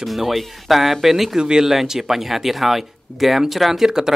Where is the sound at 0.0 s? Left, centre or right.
Centre.